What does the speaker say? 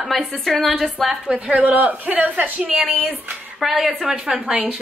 My sister-in-law just left with her little kiddos that she nannies. Riley had so much fun playing. She